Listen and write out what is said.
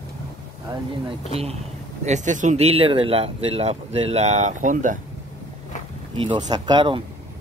Alguien aquí. Este es un dealer de la Honda. Y lo sacaron.